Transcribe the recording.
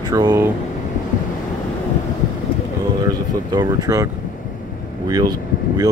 Patrol. Oh, there's a flipped over truck. Wheel.